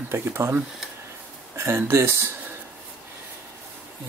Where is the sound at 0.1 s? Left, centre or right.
Right.